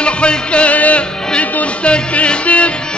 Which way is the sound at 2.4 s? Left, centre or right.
Left.